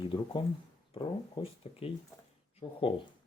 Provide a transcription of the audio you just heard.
Відгуком про ось такий чохол.